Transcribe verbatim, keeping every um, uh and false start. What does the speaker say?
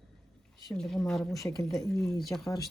Şimdi bunları bu şekilde iyice karıştırıyorum.